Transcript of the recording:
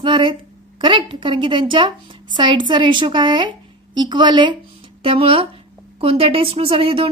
आहेत, करेक्ट? कारण की त्यांच्या साईडचा रेशो काय आहे? इक्वल आहे. त्यामुळं कोणत्या टेस्टनुसार हे दोन